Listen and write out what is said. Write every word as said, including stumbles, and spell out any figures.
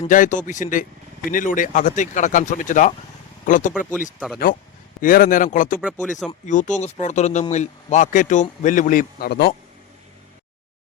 പഞ്ചായത്ത് ഓഫീസിന്റെ പിന്നിലൂടെ അകത്തേക്ക് കടക്കാൻ ശ്രമിച്ചത് കുളത്തൂപ്പുഴ പോലീസ് തടഞ്ഞു. ഏറെ നേരം കുളത്തൂപ്പുഴ പോലീസും യൂത്ത് കോൺഗ്രസ് പ്രവർത്തകരും തമ്മിൽ വാക്കേറ്റവും വെല്ലുവിളിയും നടന്നു.